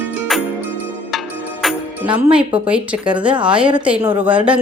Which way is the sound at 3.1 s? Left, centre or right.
Centre.